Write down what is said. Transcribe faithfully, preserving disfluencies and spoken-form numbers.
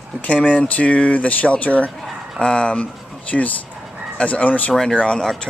We came into the shelter. Um, she was as an owner surrender on October.